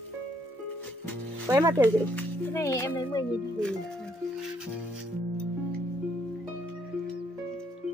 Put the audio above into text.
Của em là tiền chị? Cái này em lấy 10.000. Ừ.